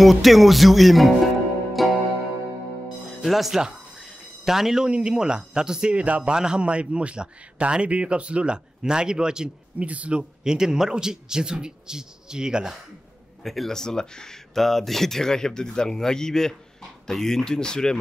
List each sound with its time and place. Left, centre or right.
0.0 s speech: centre
1.7 s music: centre
3.2 s music: centre
4.9 s speech: centre
5.9 s a man's voice: right
6.3 s a man's voice: centre
9.8 s a man's voice: right
10.4 s speech: centre
13.4 s speech: centre